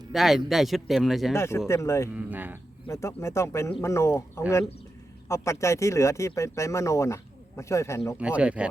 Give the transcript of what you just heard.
ได้ชุดเต็มเลยใช่ไหม ได้ชุดเต็มเลย นะ ไม่ต้องเป็นมโน เอาเงิน เอาปัจจัยที่เหลือที่ไปมโนน่ะ มาช่วยแผ่นหลวงพ่อ มาช่วยแผ่น